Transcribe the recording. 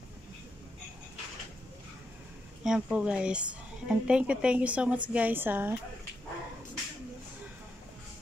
Yan po, guys. And thank you so much, guys, ah.